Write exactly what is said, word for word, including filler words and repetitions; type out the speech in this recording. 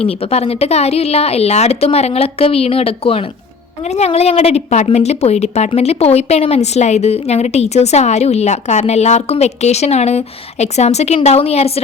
ഇനിയിപ്പോൾ പറഞ്ഞിട്ട് കാര്യമില്ല, എല്ലായിടത്തും മരങ്ങളൊക്കെ വീണ് കിടക്കുവാണ്. അങ്ങനെ ഞങ്ങൾ ഞങ്ങളുടെ ഡിപ്പാർട്ട്മെൻറ്റിൽ പോയി. ഡിപ്പാർട്ട്മെൻറ്റിൽ പോയപ്പോഴാണ് മനസ്സിലായത് ഞങ്ങളുടെ ടീച്ചേഴ്സ് ആരും ഇല്ല. കാരണം എല്ലാവർക്കും വെക്കേഷനാണ്, എക്സാംസ് ഒക്കെ ഉണ്ടാവും എന്ന് വിചാരിച്ചിട്ടാണ്.